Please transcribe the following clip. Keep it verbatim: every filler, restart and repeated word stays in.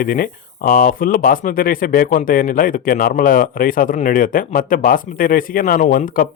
ಇದ್ದೀನಿ. ಫುಲ್ ಬಾಸ್ಮತಿ ರೈಸೇ ಬೇಕು ಅಂತ ಏನಿಲ್ಲ, ಇದಕ್ಕೆ ನಾರ್ಮಲ್ ರೈಸ್ ಆದರೂ ನಡೆಯುತ್ತೆ. ಮತ್ತು ಬಾಸ್ಮತಿ ರೈಸಿಗೆ ನಾನು ಒಂದು ಕಪ್.